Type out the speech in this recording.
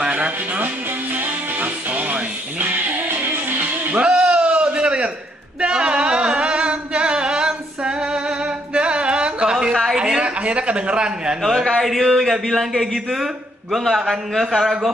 Rafino Apoy. Ini Oh, dengar dengar. Dan dansa dan Kalau Kak Aidil- akhirnya kedengeran kan. Kalau Kak Aidil nggak bilang kayak gitu, gue nggak akan ngeh karena gue.